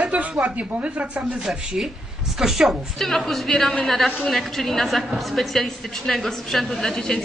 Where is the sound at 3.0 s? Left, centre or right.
Centre.